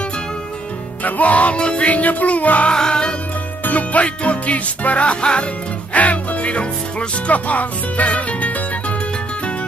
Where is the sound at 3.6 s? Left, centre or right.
Left.